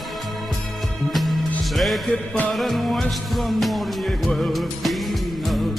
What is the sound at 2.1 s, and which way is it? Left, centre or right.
Music, left.